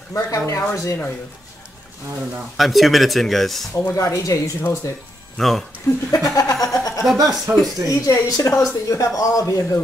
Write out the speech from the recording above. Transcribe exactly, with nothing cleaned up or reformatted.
Merc, how many hours in are you? I don't know. I'm two minutes in, guys. Oh my god, E J, you should host it. No. The best hosting. E J, you should host it. You have all the ability.